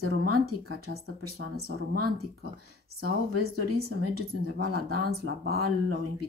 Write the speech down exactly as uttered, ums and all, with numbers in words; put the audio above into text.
Romantic această persoană sau romantică, sau veți dori să mergeți undeva la dans, la bal, la o invitație.